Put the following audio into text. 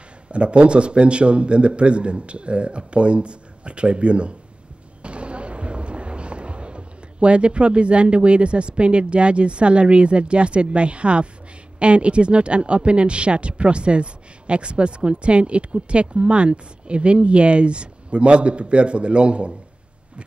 And upon suspension, then the president appoints a tribunal. While the probe is underway, the suspended judge's salary is adjusted by half, and it is not an open and shut process. Experts contend it could take months, even years. We must be prepared for the long haul.